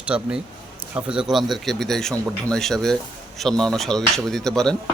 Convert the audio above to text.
আপনি হাফেজে কোরআনদেরকে বিদায়ী সংবর্ধনা হিসাবে, সম্মাননা স্মারক হিসাবে দিতে পারেন।